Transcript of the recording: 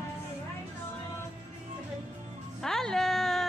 Hello!